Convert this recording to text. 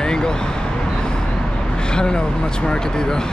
Angle. I don't know how much more I could do though.